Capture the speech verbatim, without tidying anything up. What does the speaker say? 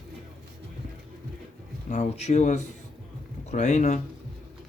Научилась. Украина.